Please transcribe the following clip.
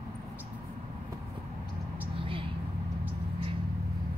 Okay.